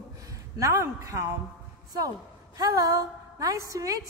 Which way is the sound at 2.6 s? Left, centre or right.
Right.